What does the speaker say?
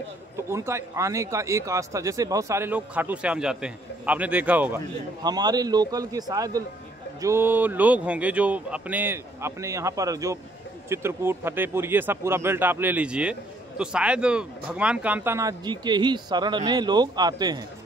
तो उनका आने का एक आस्था, जैसे बहुत सारे लोग खाटू श्याम जाते हैं, आपने देखा होगा। हमारे लोकल के शायद जो लोग होंगे जो अपने अपने यहाँ पर जो चित्रकूट, फतेहपुर, ये सब पूरा बेल्ट आप ले लीजिए, तो शायद भगवान कामतानाथ जी के ही शरण में लोग आते हैं।